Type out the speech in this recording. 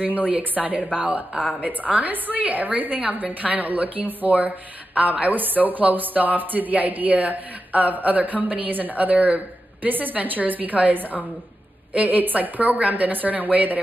Extremely excited about. It's honestly everything I've been kind of looking for. I was so closed off to the idea of other companies and other business ventures because it's like programmed in a certain way that